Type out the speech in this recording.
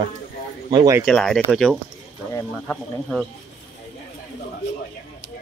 Mới quay trở lại đây cô chú, để em thắp một nén hương.